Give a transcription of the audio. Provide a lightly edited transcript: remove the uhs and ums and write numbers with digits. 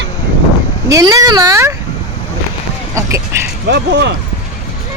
என்னதுமா? ஓகே. வா போவோம்.